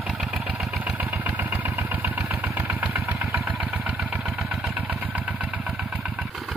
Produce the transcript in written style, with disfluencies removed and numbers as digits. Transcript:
(no speech)